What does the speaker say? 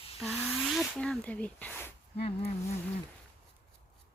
ปาดงามแท้พี่ งามงามงามงาม